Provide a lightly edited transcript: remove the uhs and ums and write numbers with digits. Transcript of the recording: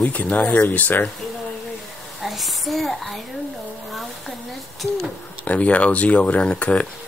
We cannot hear you, sir. I said I don't know what I'm gonna do. And we got OG over there in the cut.